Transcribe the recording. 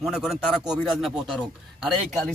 মনে করেন তারা কবিরাজ না প্রতারক। আর এই কালী।